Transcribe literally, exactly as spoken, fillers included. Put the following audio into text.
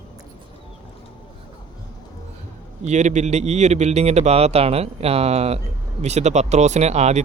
ഈ ഒരു ബിൽഡിംഗ് ഈ ഒരു ബിൽഡിങ്ങിന്റെ ഭാഗത്താണ് ആ, വിശുദ്ധ പത്രോസിന് ആദ്യ.